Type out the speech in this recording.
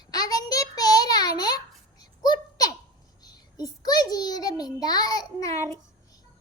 അവന്റെ പേരാണ് കുട്ടൻ. സ്കൂൾ ജീവിതം എന്താ?